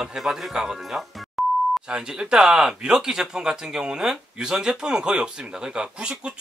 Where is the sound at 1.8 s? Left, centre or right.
Centre.